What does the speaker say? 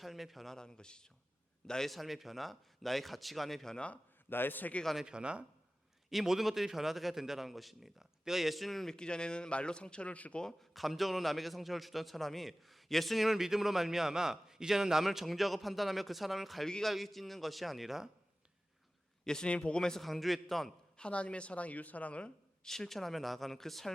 삶의 변화라는 것이죠. 나의 삶의 변화, 나의 가치관의 변화, 나의 세계관의 변화, 이 모든 것들이 변화가 된다는 것입니다. 내가 예수님을 믿기 전에는 말로 상처를 주고 감정으로 남에게 상처를 주던 사람이 예수님을 믿음으로 말미암아 이제는 남을 정죄하고 판단하며 그 사람을 갈기갈기 찢는 것이 아니라 예수님 복음에서 강조했던 하나님의 사랑, 이웃 사랑을 실천하며 나아가는 그 삶.